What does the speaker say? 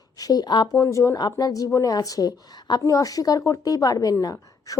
সেই আপনজন আপনার জীবনে আছে, আপনি অস্বীকার করতেই পারবেন না।